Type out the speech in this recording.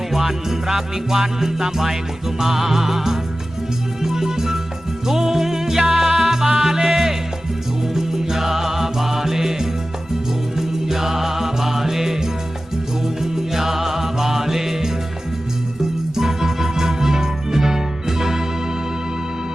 วันรักมิ่งขวัญตามวัยกุสุมา ทุ่งยาบาเล่ทุ่งยาบาเล่ ทุ่งยาบาเล่ ทุ่งยาบาเล่